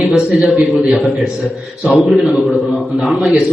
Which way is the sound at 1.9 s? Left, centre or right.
Centre.